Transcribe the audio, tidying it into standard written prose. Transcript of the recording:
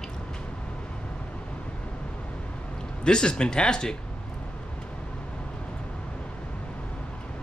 This is fantastic.